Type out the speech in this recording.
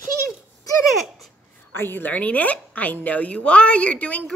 He did it! Are you learning it? I know you are. You're doing